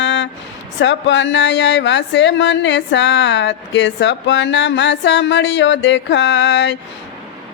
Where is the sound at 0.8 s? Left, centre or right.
Left.